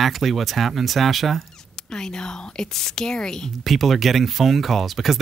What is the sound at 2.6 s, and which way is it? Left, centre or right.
Speech, centre.